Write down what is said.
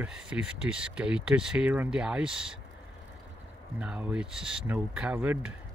50 skaters here on the ice. Now it's snow covered.